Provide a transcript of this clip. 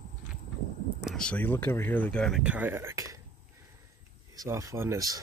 So you look over here, the guy in a kayak. He's off on this.